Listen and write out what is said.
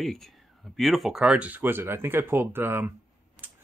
Beautiful cards, exquisite. I think I pulled.